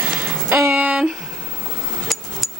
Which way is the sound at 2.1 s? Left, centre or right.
Centre.